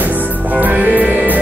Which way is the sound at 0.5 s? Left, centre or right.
Right.